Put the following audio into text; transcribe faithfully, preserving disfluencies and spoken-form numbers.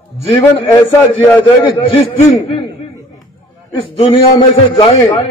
जीवन ऐसा जिया जाए कि जिस दिन इस दुनिया में से जाएं।